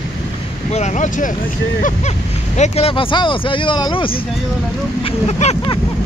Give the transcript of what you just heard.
Buenas noches. ¿Qué le ha pasado? ¿Se ha ido la luz? Sí, se ha ido la luz.